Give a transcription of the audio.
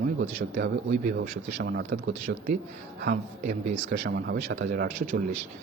গতিশক্তি হবে ওই বিভব শক্তির সমান, অর্থাৎ গতিশক্তি half MV square সমান হবে 7840।